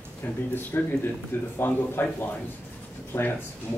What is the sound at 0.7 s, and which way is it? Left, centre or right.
A man's voice, left.